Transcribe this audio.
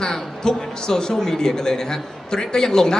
ทางทุกโซเชียลมีเดียกันเลยนะฮะ Threads ก็ยังลงได้